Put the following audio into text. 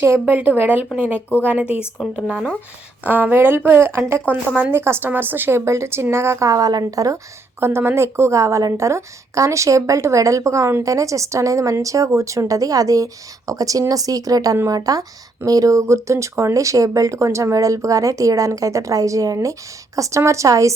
Shape belt వెడల్పు నేను ఎక్కువగానే తీసుకుంటున్నాను. వెడల్పు అంటే కొంతమంది customers shape belt చిన్నగా కావాలంటారు, కొంతమంది ఎక్కువ కావాలంటారు. కానీ షేప్ బెల్ట్ వెడల్పుగా ఉంటేనే చెస్ట్ అనేది మంచిగా కూర్చుంటుంది. అది ఒక చిన్న సీక్రెట్ అనమాట, మీరు గుర్తుంచుకోండి. షేప్ బెల్ట్ కొంచెం వెడల్పుగానే తీయడానికి అయితే ట్రై చేయండి. Customer choice.